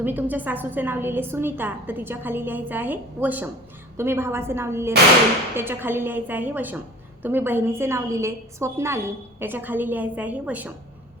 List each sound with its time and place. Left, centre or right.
0.0 s a woman's voice: centre